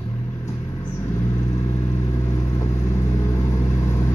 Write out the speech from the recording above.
(no speech)